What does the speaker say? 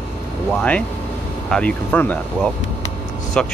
Why? How do you confirm that? Well, suction.